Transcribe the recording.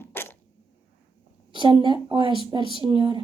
Sen de o Esper Signore.